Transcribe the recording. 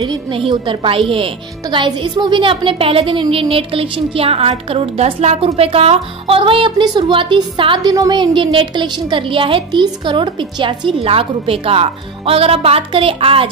नहीं उतर पाई है। तो गाइज इस मूवी ने अपने पहले दिन Indian net collection किया 8 करोड़ 10 लाख रुपए का और वहीं अपने शुरुआती 7 दिनों में Indian net collection कर लिया है 30 करोड़ 85 लाख रुपए का। और अगर आप बात करें आज।